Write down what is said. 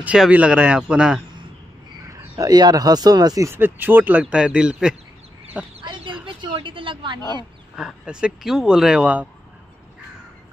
अच्छे अभी लग रहे हैं आपको ना यार, हंसो मत, इस पे चोट लगता है दिल पे। अरे दिल पे चोट ही तो लगवानी है। ऐसे क्यों बोल रहे हो आप?